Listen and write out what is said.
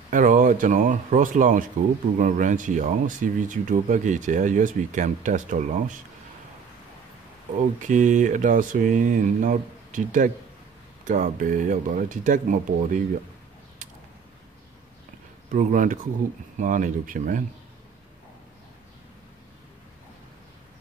အဲ့တော့ကျွန်တော် ROS launch ကို program run ကြည့်အောင် cv tuto package ရဲ့ USB cam test.launch။ Okay အဲ့ဒါဆိုရင်နောက် detect ကပဲရောက်သွားတယ်။ Detect မပေါ်သေးဘူးဗျ။ Program တစ်ခုခုမှားနေလို့ဖြစ်မယ်။